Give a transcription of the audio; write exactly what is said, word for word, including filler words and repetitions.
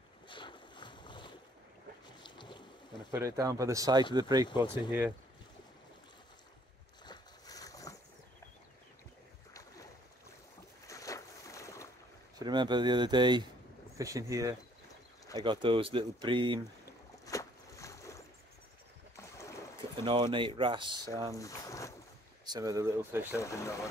I'm going to put it down by the side of the breakwater here. So remember the other day, fishing here, I got those little bream, an ornate wrasse and some of the little fish that I didn't know.